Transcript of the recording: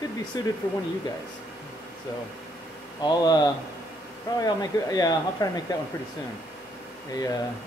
Could be suited for one of you guys. So I'll make it. Yeah, I'll try to make that one pretty soon. A